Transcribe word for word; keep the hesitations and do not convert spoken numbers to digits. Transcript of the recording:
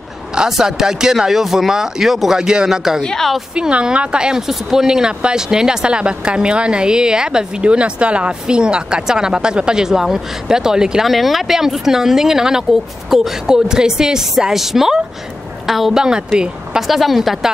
Asatake na yo vraiment, yo okoka guerre na Karine? Ye aofinga ngaka ye mosusu mpo ndenge na page na ye nde asalaka bacaméra na ye, bavideo na asalaka, afingaka, tiaka na bapage, bapage ezwa yango, peut-être olekelaka. Mais ngai mpe ya mosusu na ndenge na ngai na kodresse sagement, aobanga mpe parce que aza moto.